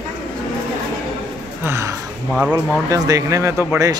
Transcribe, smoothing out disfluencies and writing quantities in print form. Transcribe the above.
marble mountains देखने में तो बड़े